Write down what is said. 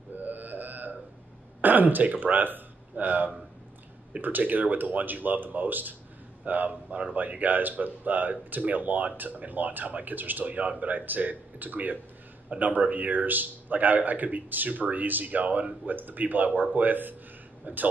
Take a breath, in particular with the ones you love the most. I don't know about you guys, but it took me a long time. I mean, long time. My kids are still young, but I'd say it took me a number of years. Like I could be super easygoing with the people I work with until